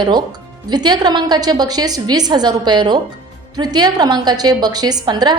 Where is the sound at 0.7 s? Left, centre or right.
Centre.